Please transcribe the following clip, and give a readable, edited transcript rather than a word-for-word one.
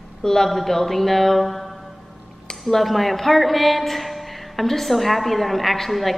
Love the building though. Love my apartment. I'm just so happy that I'm actually like